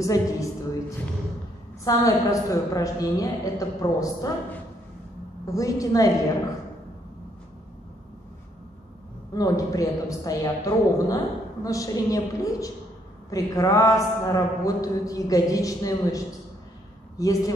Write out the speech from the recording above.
Задействуете. Самое простое упражнение – это просто выйти наверх. Ноги при этом стоят ровно на ширине плеч. Прекрасно работают ягодичные мышцы. Если